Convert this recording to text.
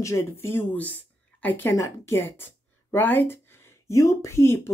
Views I cannot get, right? You people.